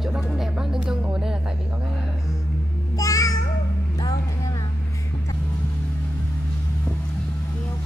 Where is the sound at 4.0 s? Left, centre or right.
Left.